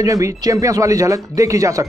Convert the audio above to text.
में भी चैंपियंस वाली झलक देखी जा सकती।